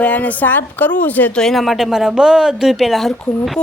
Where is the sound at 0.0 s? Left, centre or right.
Left.